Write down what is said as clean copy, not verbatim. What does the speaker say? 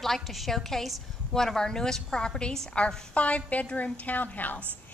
I'd like to showcase one of our newest properties, our 5-bedroom townhouse.